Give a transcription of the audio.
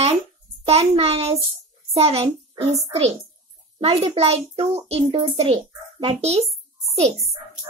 And 10 minus 7 is 3. Multiply 2 into 3, that is 6.